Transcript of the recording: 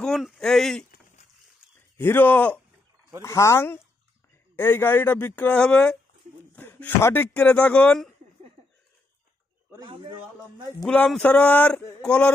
দেখুন এই হিরো হাং, এই গাড়িটা বিক্রয় হবে। সঠিক ক্রেতাগণ গুলাম সরোয়ার কলর।